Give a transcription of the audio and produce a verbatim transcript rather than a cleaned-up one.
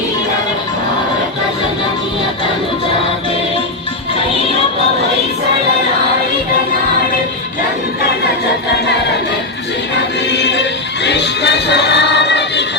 ಭಾರತ ಜನನಿಯ ತನುಜಾತೆ. ಕೈಯಪ್ಪ ಹೊಯ್ಸಳರಾಳಿದ ನಾಡೆ, ಡಂಕಣ ಜಕಣರ ನೆಚ್ಚಿನ ಬೀಡೆ, ಕೃಷ್ಣ ಶರಾವತಿ.